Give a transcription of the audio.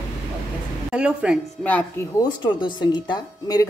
और कैसे। Hello friends, मैं आपकी होस्ट और दोस्त संगीता। मेरे